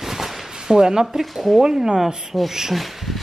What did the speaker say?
Ой, она прикольная, слушай.